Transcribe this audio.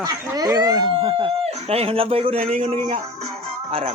Ay, labay ko na ningon nga. Ara.